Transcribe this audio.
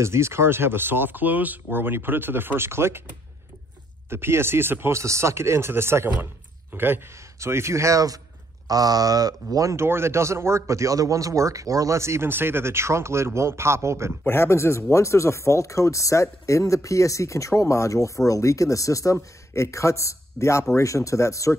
These cars have a soft close where when you put it to the first click, the PSC is supposed to suck it into the second one, okay? So if you have one door that doesn't work, but the other ones work, or let's even say that the trunk lid won't pop open. What happens is once there's a fault code set in the PSC control module for a leak in the system, it cuts the operation to that circuit.